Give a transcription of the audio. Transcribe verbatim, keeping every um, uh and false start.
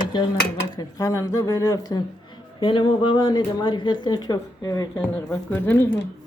Canlar bakın. Kalanı da böyle yaptım. Benim o babaannede marifetler çok. Evet canlar, bak gördünüz mü?